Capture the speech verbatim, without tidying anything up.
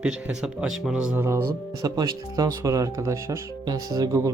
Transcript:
Bir hesap açmanız da lazım. Hesap açtıktan sonra arkadaşlar, ben size Google